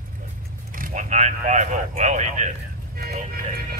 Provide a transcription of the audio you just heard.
1950. Well, he did. Okay.